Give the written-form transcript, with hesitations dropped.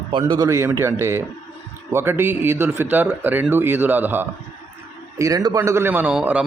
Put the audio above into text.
పండుగలు ఏమిటి అంటే, ఒకటి ఈదుల్ ఫితర్, రెండు ఈదుల్ అద్హా. ఈ రెండు పండుగల్ని మనం